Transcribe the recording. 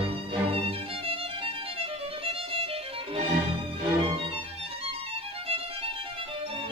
(no speech)